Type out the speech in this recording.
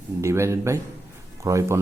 Divided by ক্রয় পণ্য।